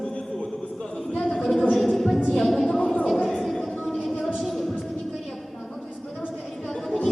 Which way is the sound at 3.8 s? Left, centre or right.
Centre.